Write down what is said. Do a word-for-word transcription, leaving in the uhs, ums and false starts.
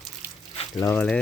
รอเลย